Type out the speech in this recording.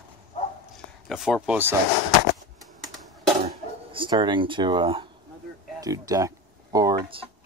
Got 4 posts up. We're starting to do deck boards.